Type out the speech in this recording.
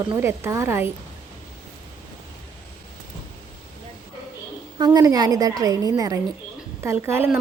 ഷൊർണൂർ എത്താറായി. അങ്ങനെ ഞാനിതാ ട്രെയിനിൽ നിന്ന് ഇറങ്ങി. തൽക്കാലം.